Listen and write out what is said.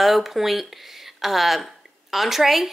Point entree.